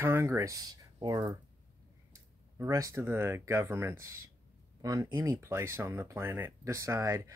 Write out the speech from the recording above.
Congress or the rest of the governments on any place on the planet decide